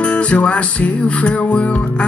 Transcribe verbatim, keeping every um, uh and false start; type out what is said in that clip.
So I say farewell.